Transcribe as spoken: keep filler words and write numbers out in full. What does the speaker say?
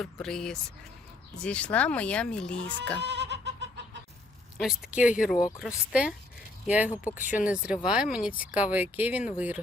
Сюрприз. Зійшла моя меліска. Ось такий огірок росте. Я його поки що не зриваю, мені цікаво, який він виросте.